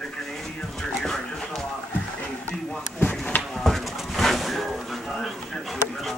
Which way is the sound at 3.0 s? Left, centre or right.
Left.